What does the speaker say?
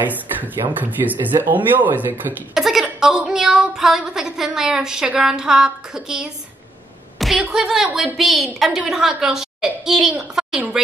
Rice cookie. I'm confused. Is it oatmeal or is it cookie? It's like an oatmeal, probably with like a thin layer of sugar on top, cookies. The equivalent would be, I'm doing hot girl shit, eating fucking